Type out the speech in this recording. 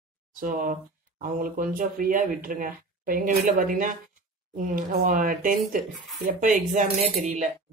So அவங்களுக்கு கொஞ்சம் ஃப்ரீயாக விட்டுருங்க. இப்போ எங்கள் வீட்டில் பார்த்தீங்கன்னா 10th எப்போ எக்ஸாம்னே தெரியல.